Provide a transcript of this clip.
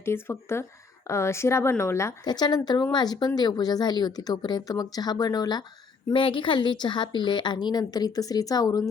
फक्त शिरा बनवला. त्याच्यानंतर मग माझी पण देवपूजा झाली होती. तोपर्यंत मग चहा बनवला, मॅगी खाल्ली, चहा पिले आणि नंतर इथं श्रीचं आवरून.